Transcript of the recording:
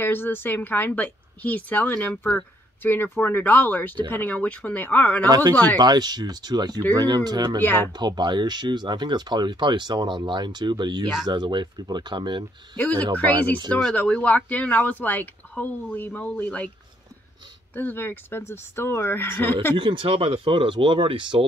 Pairs of the same kind, but he's selling them for $300, $400, depending on which one they are. And I was like, he buys shoes too. Like, you bring them to him and he'll buy your shoes. I think that's probably, he's probably selling online too, but he uses it as a way for people to come in. It was a crazy store though. We walked in and I was like, holy moly, like, this is a very expensive store. So if you can tell by the photos, we'll have already sold.